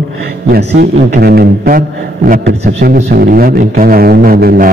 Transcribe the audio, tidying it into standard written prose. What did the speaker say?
y así incrementar la percepción de seguridad en cada una de las